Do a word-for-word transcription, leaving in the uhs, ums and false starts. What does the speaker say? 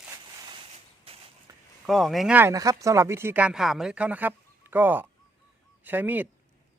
ก็ง่ายๆนะครับสำหรับวิธีการผ่าเมล็ดเขานะครับ ก็ ใช้มีด